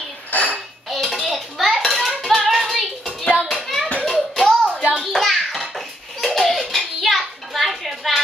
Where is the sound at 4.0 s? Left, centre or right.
Centre.